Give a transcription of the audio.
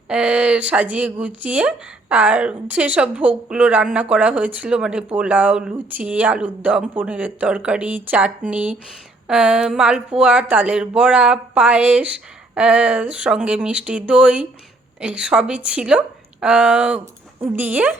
সাজিয়ে গুছিয়ে। আর যেসব ভোগগুলো রান্না করা হয়েছিল, মানে পোলাও, লুচি, আলুর দম, পনিরের তরকারি, চাটনি, মালপোয়া, তালের বড়া, পায়েস, সঙ্গে মিষ্টি দই, এই সবই ছিল। দিয়ে।